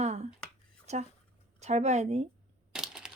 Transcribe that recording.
자, 잘 봐야 돼.